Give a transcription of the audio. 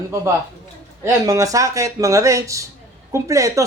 Ano pa ba? Ayan, mga socket, mga wrench. Kumpleto.